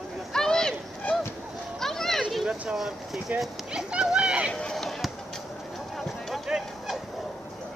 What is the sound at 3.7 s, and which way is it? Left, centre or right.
Horse, centre.